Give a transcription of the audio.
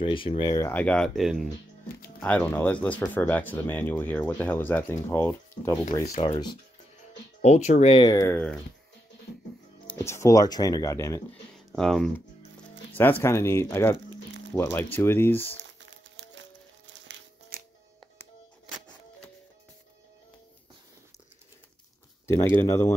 Rare. I got in, I don't know, let's refer back to the manual here. What the hell is that thing called? Double Gray Stars. Ultra rare. It's a full art trainer, goddammit. So that's kind of neat. I got, what, like two of these? Didn't I get another one?